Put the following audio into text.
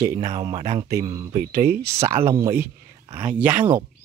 Chị nào mà đang tìm vị trí xã Long Mỹ, giá ngột.